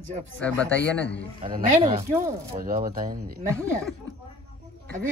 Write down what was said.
अरे बताइए ना जी। अरे नहीं, क्यों? पोजवा बताइए ना जी। नहीं है। अभी।